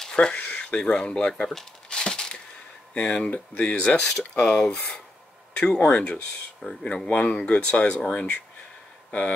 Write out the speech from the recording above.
Freshly ground black pepper. And the zest of 2 oranges, or one good size orange.